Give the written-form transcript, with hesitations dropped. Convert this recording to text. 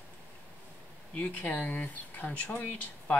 You can control it by